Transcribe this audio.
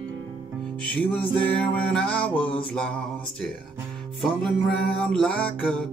She was there when I was lost, yeah, fumbling round like a